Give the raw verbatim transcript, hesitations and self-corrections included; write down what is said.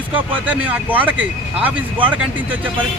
తీసుకోకపోతే మేము ఆ గోడకి, ఆఫీస్ గోడ కంటించి వచ్చే పరిస్థితి.